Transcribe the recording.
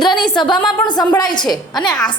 ઇન્દ્રની સભામાં પણ સંભળાય છે અને.